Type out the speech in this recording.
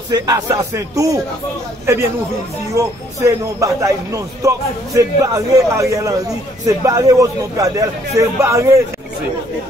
Se asasen tou. Ebyen nou vin di yo, se yon batay non stop, se bare Ariel Henry, se bare Rosemond Pradel, se bare.